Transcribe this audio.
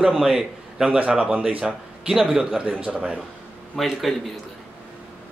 गौरवमय रङ्गशाला बन्दैछ, किन विरोध गर्दै हुन्छ तपाईँहरू? मैले कहिले विरोध गरेँ?